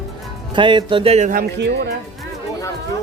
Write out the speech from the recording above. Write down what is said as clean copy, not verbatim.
ใครสนใจจะทำคิ้วนะ ทำคิ้ว